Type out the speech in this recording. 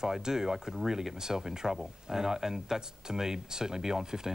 I do, I could really get myself in trouble. And that's, to me, certainly beyond 15.